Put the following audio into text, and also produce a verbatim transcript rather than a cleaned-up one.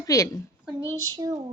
ผิด คนนี้ชื่อ